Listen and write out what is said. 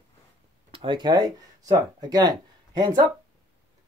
Okay, so again, hands up.